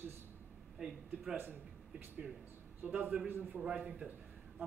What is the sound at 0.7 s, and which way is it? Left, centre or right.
Speech, centre.